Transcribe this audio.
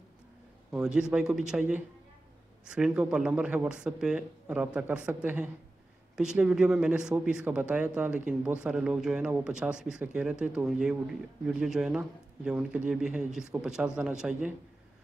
और जिस भाई को भी चाहिए स्क्रीन के ऊपर नंबर है, व्हाट्सएप पे राब्ता कर सकते हैं। पिछले वीडियो में मैंने 100 पीस का बताया था, लेकिन बहुत सारे लोग जो है ना वो 50 पीस का कह रहे थे, तो ये वीडियो जो है ना ये उनके लिए भी है जिसको 50 दाना चाहिए।